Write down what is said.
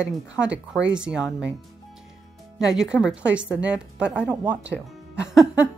Getting kind of crazy on me. Now you can replace the nib, but I don't want to.